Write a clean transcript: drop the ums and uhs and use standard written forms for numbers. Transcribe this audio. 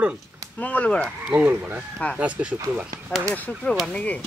মঙ্গলবার। মঙ্গলবার, হ্যাঁ? আজকে শুক্রবার। আজকে শুক্রবার নাকি?